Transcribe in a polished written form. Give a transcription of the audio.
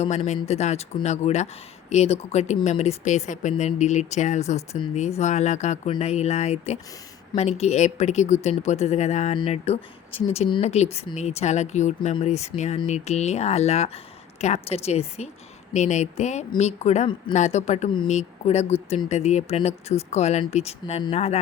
మనం ఎంత దాచుకున్నా కూడా ఏదో ఒకటి మెమరీ స్పేస్ అయిపోయిందని డిలీట్ చేయాల్సి వస్తుంది. సో అలా కాకుండా ఇలా అయితే మనకి ఎప్పటికీ గుర్తుండిపోతుంది కదా అన్నట్టు చిన్న చిన్న క్లిప్స్ని, చాలా క్యూట్ మెమరీస్ని అన్నిటిని అలా క్యాప్చర్ చేసి నేనైతే మీకు కూడా, నాతో పాటు మీకు కూడా గుర్తుంటుంది, ఎప్పుడైనా చూసుకోవాలనిపించింది నా.